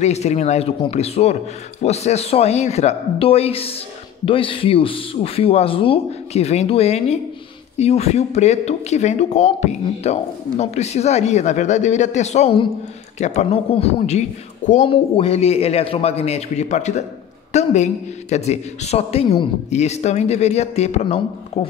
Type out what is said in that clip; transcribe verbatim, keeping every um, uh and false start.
Três terminais do compressor, você só entra dois, dois fios, o fio azul que vem do N e o fio preto que vem do comp. Então não precisaria, na verdade deveria ter só um, que é para não confundir, como o relé eletromagnético de partida também, quer dizer, só tem um, e esse também deveria ter para não confundir.